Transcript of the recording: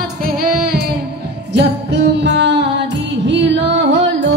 যত মারি হিলো।